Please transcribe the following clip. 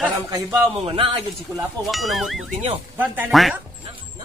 Para makahibaw mo nga naa gyud si Kulapo, wa ko na mutmut ninyo. Bantay na.